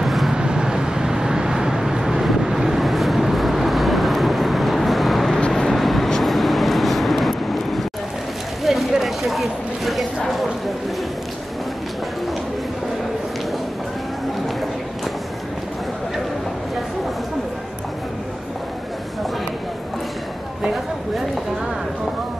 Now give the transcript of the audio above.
내가 산 고양이가.